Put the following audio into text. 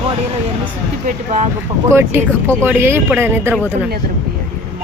పకోడీలు ఇవన్నీ సుత్తి పెట్టి బాగా కొట్టి పకోడీ చేసి ఇప్పుడు నిద్రపోతున్నాడు. నిద్రపోయాడు.